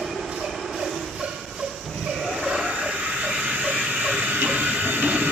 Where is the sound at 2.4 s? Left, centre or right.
Centre.